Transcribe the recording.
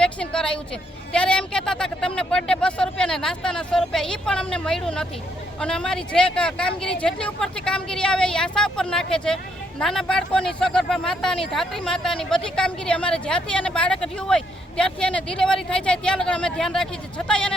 Vaccine કરાયું છે. ત્યારે એમ કહેતા હતા કે તમને પર ડે 200 રૂપિયા અને નાસ્તાના 100 રૂપિયા, એ પણ અમને મળ્યું નથી. અને અમારી જે કામગીરી જેટલી ઉપરથી કામગીરી આવે એ આશા ઉપર નાખે છે. નાના બાળકોની, સગર્ભા માતાની, ધાત્રી માતાની બધી કામગીરી અમારે જ્યાંથી એને બાળક રહ્યું હોય ત્યારથી એને ડિલિવરી થઈ જાય ત્યાં લગન અમે ધ્યાન રાખીએ છીએ, છતાંય એને.